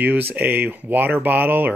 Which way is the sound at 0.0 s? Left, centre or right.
Right.